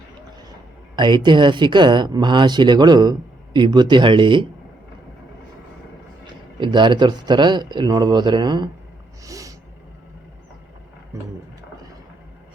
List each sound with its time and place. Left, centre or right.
0.9 s speech: centre
6.6 s speech: centre
9.2 s snort: centre